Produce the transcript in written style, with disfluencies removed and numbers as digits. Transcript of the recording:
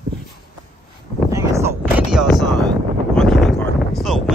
Dang, it's so windy outside. Monkey in the car. It's so